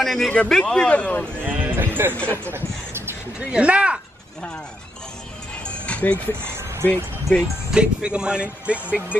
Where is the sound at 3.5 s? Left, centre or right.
Right.